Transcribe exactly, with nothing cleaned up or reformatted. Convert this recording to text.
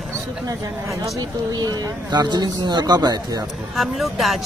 सुकना जाना है। अभी तो ये दार्जिलिंग कब आए थे आप? हम लोग दार्जिलिंग।